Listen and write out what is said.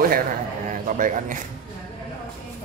Đuổi theo nè, tạm biệt anh nha.